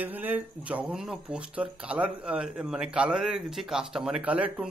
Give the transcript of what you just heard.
লেভেলের জঘন্য poster, colour মানে কালারের যে কাজটা, মানে কালার টোন।